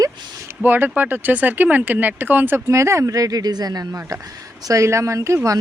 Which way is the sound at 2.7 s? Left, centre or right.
Right.